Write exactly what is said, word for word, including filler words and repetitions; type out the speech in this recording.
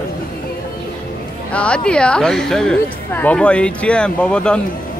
Ya hadi ya. Tabii tabii. Lütfen. Baba A T M, babadan.